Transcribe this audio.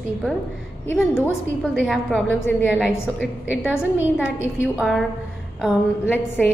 People, even those people, they have problems in their life. So it doesn't mean that if you are, let's say